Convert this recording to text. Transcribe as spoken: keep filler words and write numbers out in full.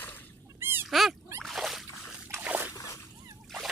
Ha?